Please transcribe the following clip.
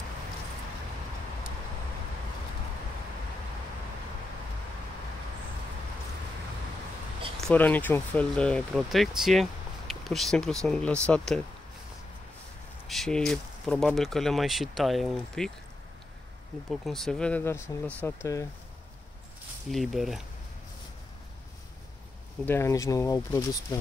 Fără niciun fel de protecție, pur și simplu sunt lăsate și probabil că le mai și taie un pic, după cum se vede, dar sunt lăsate libere. De-aia nici nu au produs prea.